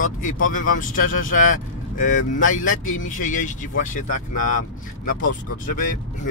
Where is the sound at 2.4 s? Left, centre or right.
Left.